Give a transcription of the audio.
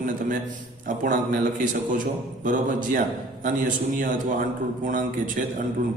તમે અપૂર્ણાંકને લખી શકો છો, બરોબર? જ્યાં અન્ય શૂન્ય અથવા અનઋણ પૂર્ણાંક કે છેદ અનઋણ.